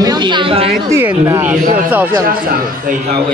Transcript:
没电啦，没有照相机。可以到位。